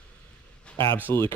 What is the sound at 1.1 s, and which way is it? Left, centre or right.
Speech, left.